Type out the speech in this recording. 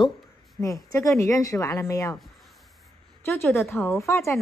这个你认识完了没有？舅舅的头发在哪？